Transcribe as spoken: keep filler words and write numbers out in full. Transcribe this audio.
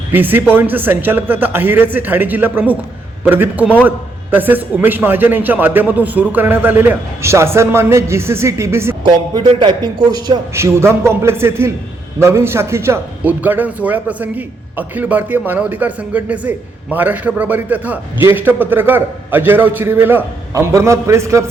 P C पॉईंटचे संचालक तथा अहिरेचे ठाणे जिल्हा प्रमुख प्रदीप कुमावत तसेच उमेश महाजन यांच्या माध्यमातून सुरू करण्यात आलेल्या शासनमान्य G C C T B C computer typing कोर्सच्या शिवधाम कॉम्प्लेक्स येथील नवीन शाखेच्या उद्घाटन सोहळ्याप्रसंगी अखिल भारतीय मानवाधिकार संघटनेचे महाराष्ट्र प्रभारी तथा ज्येष्ठ पत्रकार अजयराव चिरिवेला, अंबरनाथ प्रेस क्लब.